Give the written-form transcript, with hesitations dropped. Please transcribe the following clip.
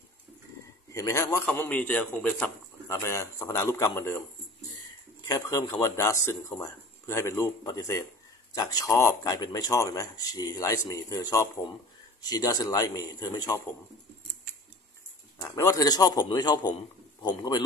เห็นไหมฮะว่าคำว่า me จะยังคงเป็นศัพท์อะไรนะสรรพนามรูปกรรมเหมือนเดิม แค่เพิ่มคำว่า doesn't เข้ามา เพื่อให้เป็นรูปปฏิเสธ จากชอบกลายเป็นไม่ชอบเห็นไหม She likes me เธอชอบผม She doesn't like me เธอไม่ชอบผมไม่ว่าเธอจะชอบผมหรือไม่ชอบผม ผมก็เป็น